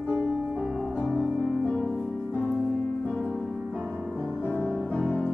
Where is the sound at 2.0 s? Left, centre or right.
Left.